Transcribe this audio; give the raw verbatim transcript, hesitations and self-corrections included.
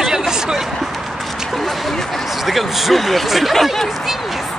Слушай, да как в джунглях. Я боюсь, Денис.